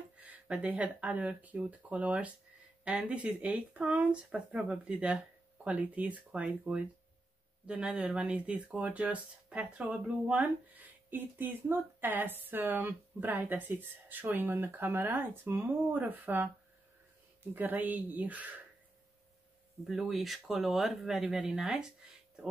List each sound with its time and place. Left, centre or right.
0.2 s speech: right
17.6 s speech: right
19.9 s speech: centre